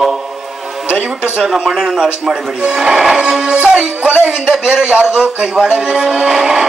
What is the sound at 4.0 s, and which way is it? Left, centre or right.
Speech, right.